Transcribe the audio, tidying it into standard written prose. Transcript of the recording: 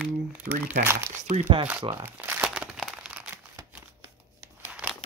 3 packs. 3 packs left.